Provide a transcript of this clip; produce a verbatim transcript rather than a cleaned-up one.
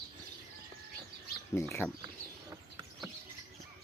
นี่ครับ